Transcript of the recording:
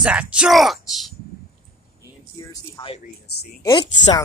At church! And here's the Hyatt Regency. It sounds.